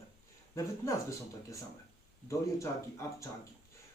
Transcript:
Nawet nazwy są takie same. Dolioczagi, apczagi.